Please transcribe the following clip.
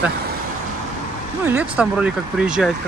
Ну и Лепс там вроде как приезжает.